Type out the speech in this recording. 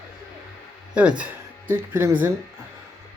Evet, ilk pilimizin